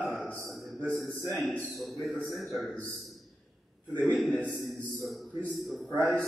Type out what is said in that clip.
And the blessed saints of later centuries, to the witnesses of Christ.